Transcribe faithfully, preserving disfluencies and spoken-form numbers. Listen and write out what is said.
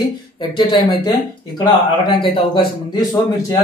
At a time అయితే ఇక్కడ అడగడానికి అయితే అవకాశం ఉంది. సో మీరు చేయాల్సిన.